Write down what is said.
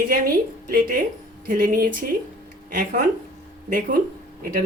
এই যে আমি প্লেটে ঢেলে নিয়েছি। এখন দেখুন এটা।